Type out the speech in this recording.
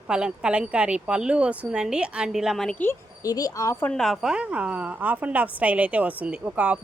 కలంకారీ పళ్ళు వస్తుందండి. అండ్ ఇలా మనకి ఇది half and half style అయితే వస్తుంది. ఒక హాఫ్.